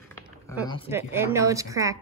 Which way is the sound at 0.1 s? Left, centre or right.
Centre.